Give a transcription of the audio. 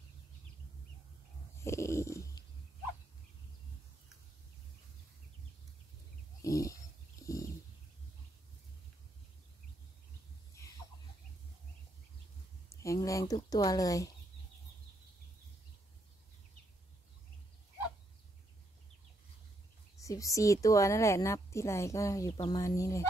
เฮ้ย นี่ แข็งแรงทุกตัวเลย 14 ตัวนั่นแหละ นับทีไรก็อยู่ประมาณนี้เลย